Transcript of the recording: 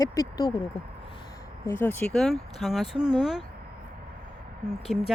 햇빛도 그러고. 그래서 지금 강화 순무 김장.